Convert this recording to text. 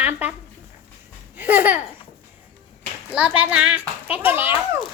ำแป๊บ รอแป๊บนะใกล้เสร็จแล้ว